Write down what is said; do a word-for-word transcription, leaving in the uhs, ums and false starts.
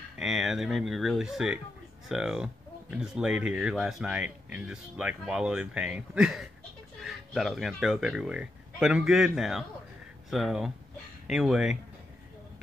And they made me really sick. So I just laid here last night and just like wallowed in pain. Thought I was gonna throw up everywhere. But I'm good now. So anyway.